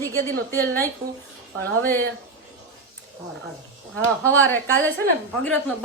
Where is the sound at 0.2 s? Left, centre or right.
Centre.